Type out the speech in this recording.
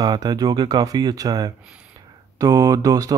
साथ है, जो कि काफ़ी अच्छा है। तो दोस्तों,